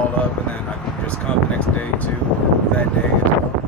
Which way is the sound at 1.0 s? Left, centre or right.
Left.